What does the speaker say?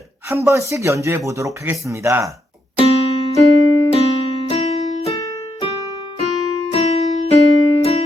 한 번씩 연주해 보도록 하겠습니다.